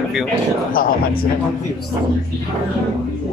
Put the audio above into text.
Feel. Oh, I'm confused.